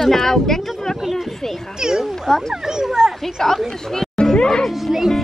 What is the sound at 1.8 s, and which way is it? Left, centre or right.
Speech, right.